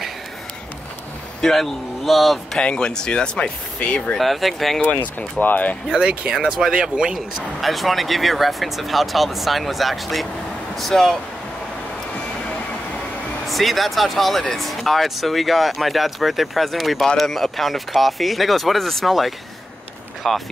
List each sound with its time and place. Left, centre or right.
1.4 s speech: centre
2.6 s speech: centre
4.2 s speech: centre
5.4 s speech: left
5.9 s speech: centre
7.6 s speech: centre
13.5 s speech: centre